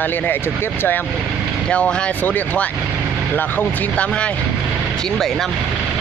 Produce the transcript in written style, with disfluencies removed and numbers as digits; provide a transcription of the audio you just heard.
Liên hệ trực tiếp cho em theo hai số điện thoại là 0982 975.